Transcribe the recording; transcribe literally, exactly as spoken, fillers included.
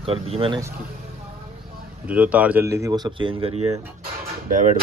कर दी मैंने इसकी, जो जो तार चल रही थी वो सब चेंज करी है, डेविड।